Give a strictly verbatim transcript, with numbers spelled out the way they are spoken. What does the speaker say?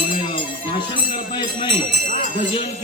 भाषण करता येत नाही, भजन.